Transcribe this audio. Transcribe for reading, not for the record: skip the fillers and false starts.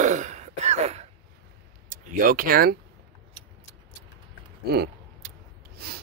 Yokan.